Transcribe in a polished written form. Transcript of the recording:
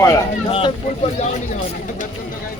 પુલ પર જવાની જવાની. દર્શન તો.